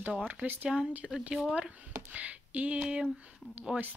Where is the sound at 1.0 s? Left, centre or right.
Centre.